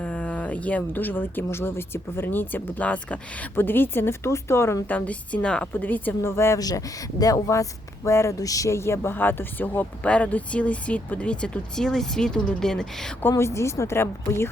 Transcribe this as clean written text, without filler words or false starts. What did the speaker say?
Є дуже великі можливості. Поверніться, будь ласка, подивіться не в ту сторону, там де стіна, а подивіться в нове вже, де у вас попереду ще є багато всього. Попереду цілий світ. Подивіться, тут цілий світ у людини. Комусь дійсно треба поїхати.